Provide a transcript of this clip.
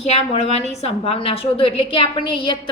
મળવાની સંભાવના શોધો. એટલે કે આપણને અહીંયા